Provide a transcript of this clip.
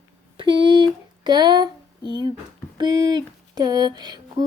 P G U B T.